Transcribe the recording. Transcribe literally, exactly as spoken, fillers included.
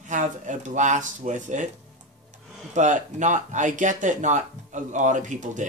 have a blast with it, but not, I get that not a lot of people did.